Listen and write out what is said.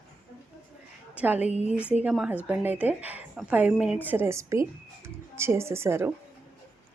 చాలా ఈజీగా మా హస్బెండ్ అయితే 5 మినిట్స్ రెసిపీ చేసేసారు.